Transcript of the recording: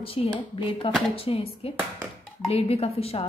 अच्छी है, ब्लेड काफ़ी अच्छे हैं इसके, ब्लेड भी काफ़ी शार्प।